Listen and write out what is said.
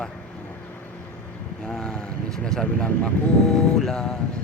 Oh. Yan, yung sinasabi lang makulay.